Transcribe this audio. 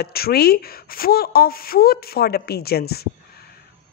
Tree full of food for the pigeons.